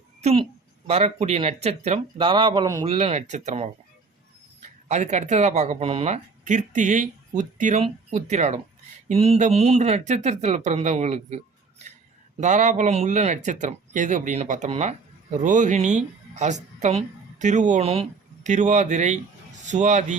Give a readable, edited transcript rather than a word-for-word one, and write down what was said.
வரக்கூடிய நட்சத்திரம் தாராபலம் உள்ள நட்சத்திரமாகும். அதுக்கு அடுத்ததாக பார்க்க போனோம்னா கிருத்திகை, உத்திரம், உத்திராடம் இந்த 3 நட்சத்திரத்தில் பிறந்தவங்களுக்கு தாராபலம் உள்ள நட்சத்திரம் எது அப்படின்னு பார்த்தோம்னா ரோகிணி, அஸ்தம், திருவோணம், திருவாதிரை, சுவாதி.